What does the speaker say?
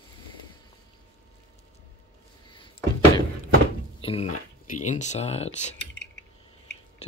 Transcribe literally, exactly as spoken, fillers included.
In the insides.